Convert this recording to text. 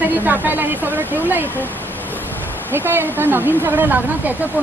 तरी टाकायला हे सगळं ठेवलं इथे. हे काय आता नवीन सगळं लागणार त्याचं.